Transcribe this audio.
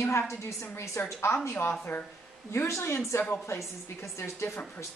You have to do some research on the author, usually in several places because there's different perspectives.